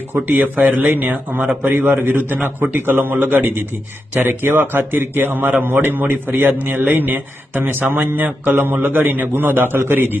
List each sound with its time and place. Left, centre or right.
0.1 s a man's voice: right